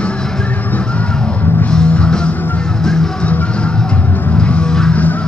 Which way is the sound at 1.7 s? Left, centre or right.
Centre.